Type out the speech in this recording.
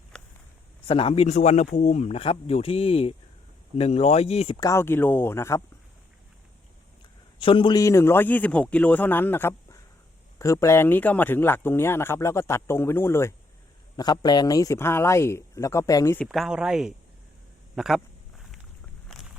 สนามบินสุวรรณภูมินะครับ อยู่ที่ 129 กิโลนะครับ ชลบุรี 126 กิโลเท่านั้นนะครับ คือแปลงนี้ก็มาถึงหลักตรงนี้นะครับ แล้วก็ตัดตรงไปนู่นเลย นะครับ แปลงนี้ 15 ไร่ แล้วก็แปลงนี้ 19 ไร่ นะครับ